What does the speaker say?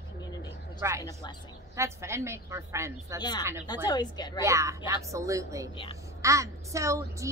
Community, which has been a blessing. That's fun. And make more friends. That's kind of that's always good, right? Yeah, absolutely. Yeah. So do